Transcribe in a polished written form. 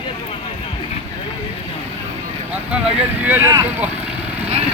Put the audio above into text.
మొత్తం లగేజ్.